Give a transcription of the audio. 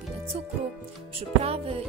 Cukru, przyprawy.